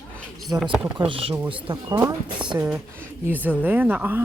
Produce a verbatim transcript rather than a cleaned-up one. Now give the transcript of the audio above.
Зараз покажу ось така. Це і зелена. А,